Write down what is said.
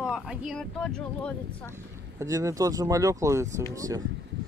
Один и тот же ловится. Один и тот же малек ловится у всех.